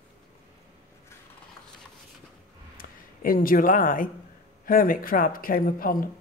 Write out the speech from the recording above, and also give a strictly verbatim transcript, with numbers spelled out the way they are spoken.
In July, Hermit Crab came upon